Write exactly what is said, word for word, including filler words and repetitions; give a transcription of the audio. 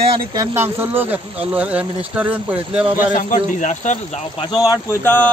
आनी तेन्ना हांगसर लोक येतलो, मिनिस्टर येवन पळयतले बाबा. सामको डिजास्टर जावपाचो वाट पळयता.